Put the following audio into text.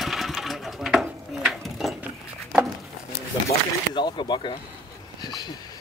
De bakker is zelf gebakken, hè.